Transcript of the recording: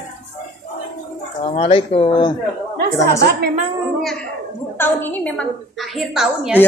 Assalamualaikum. Nah, sahabat, memang tahun ini memang akhir tahun ya.